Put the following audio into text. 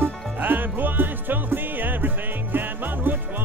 And blue eyes told me everything a man would want.